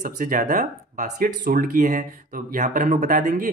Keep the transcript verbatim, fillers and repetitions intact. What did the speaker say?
सबसे ज़्यादा basket sold किए हैं। तो यहाँ पर हम लोग बता देंगे।